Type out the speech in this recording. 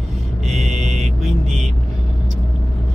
E quindi.